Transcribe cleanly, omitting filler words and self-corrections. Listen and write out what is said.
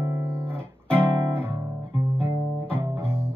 (no speech)